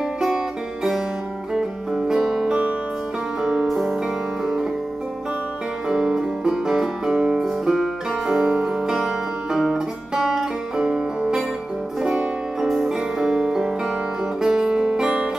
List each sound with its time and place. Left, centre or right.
1.5 s music: centre
3.6 s music: centre
5.9 s music: centre
7.2 s music: centre
7.4 s music: centre
8.8 s music: centre